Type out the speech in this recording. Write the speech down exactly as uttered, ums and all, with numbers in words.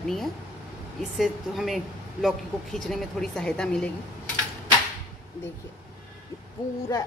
है, इससे तो हमें लौकी को खींचने में थोड़ी सहायता मिलेगी। देखिए पूरा।